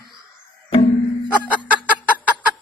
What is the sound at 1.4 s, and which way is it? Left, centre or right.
Fowl, left.